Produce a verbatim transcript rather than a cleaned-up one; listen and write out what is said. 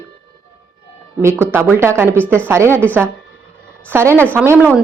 మీకు తబుల్టా కనిపిస్తే సరైన దిశ, సరైన సమయంలో.